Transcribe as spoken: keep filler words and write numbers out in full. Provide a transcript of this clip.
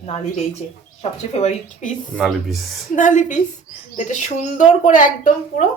নালির এই যে সবচেয়ে ফেভারিট পিস, নালি পিস। নালি পিস। এটা সুন্দর করে একদম পুরো।